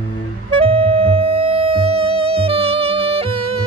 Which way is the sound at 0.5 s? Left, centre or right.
Right.